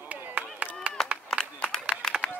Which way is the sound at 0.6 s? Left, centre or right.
Right.